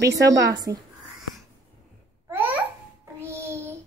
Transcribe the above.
Be so bossy.